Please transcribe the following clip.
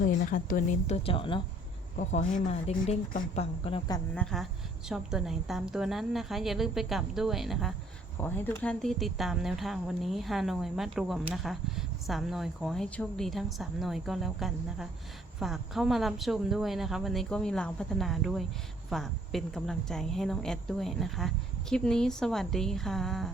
เลยนะคะ ตัวเน้นตัวเจาะเนาะก็ขอให้มาเด้งๆปังๆก็แล้วกันนะคะ ชอบตัวไหนตามตัวนั้นนะคะ อย่าลืมไปกลับด้วยนะคะ ขอให้ทุกท่านที่ติดตามแนวทางวันนี้ฮานอยมัดรวมนะคะสามหน่อยขอให้โชคดีทั้งสามหน่อยก็แล้วกันนะคะ ฝากเข้ามารับชมด้วยนะคะ วันนี้ก็มีลาวพัฒนาด้วย ฝากเป็นกำลังใจให้น้องแอดด้วยนะคะ คลิปนี้สวัสดีค่ะ